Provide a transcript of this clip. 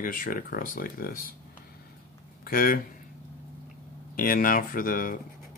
Go straight across like this. Okay, and now for the